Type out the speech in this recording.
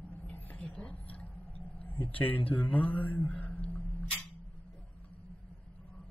Return to the mine.